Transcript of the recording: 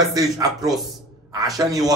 Message across عشان.